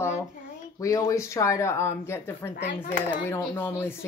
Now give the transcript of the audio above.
We always try to get different things there that we don't normally see.